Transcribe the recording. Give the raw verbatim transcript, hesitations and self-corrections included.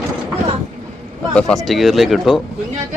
അപ്പോൾ ഫസ്റ്റ് ഗിയറിലേക്ക് ഇട്ടു.